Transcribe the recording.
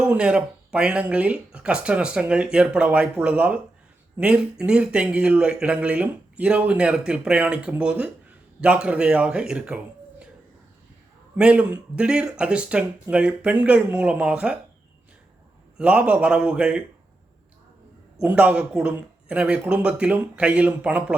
நேர பயணங்களில் கஷ்ட நஷ்டங்கள் ஏற்பட வாய்ப்புள்ளதால் நீர் தேங்கியுள்ள இடங்களிலும் இரவு நேரத்தில் பிரயாணிக்கும் போது ஜாக்கிரதையாக இருக்கவும். மேலும் திடீர் அதிர்ஷ்டங்கள் பெண்கள் மூலமாக லாப வரவுகள் உண்டாகக்கூடும். எனவே குடும்பத்திலும் கையிலும் பணப்புழக்கம்.